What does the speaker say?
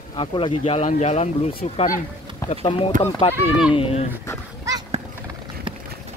Aku lagi jalan-jalan belusukan ketemu tempat ini.